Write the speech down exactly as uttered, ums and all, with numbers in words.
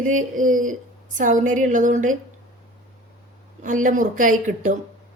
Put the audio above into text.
സാവുനരി ഉള്ളതുകൊണ്ട് നല്ല മുറുക്കായി കിട്ടും.